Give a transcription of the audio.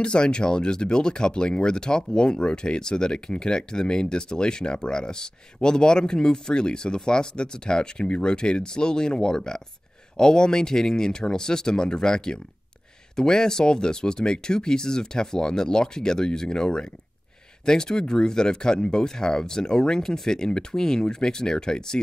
Design challenge is to build a coupling where the top won't rotate so that it can connect to the main distillation apparatus, while the bottom can move freely so the flask that's attached can be rotated slowly in a water bath, all while maintaining the internal system under vacuum. The way I solved this was to make two pieces of Teflon that lock together using an O-ring. Thanks to a groove that I've cut in both halves, an O-ring can fit in between, which makes an airtight seal.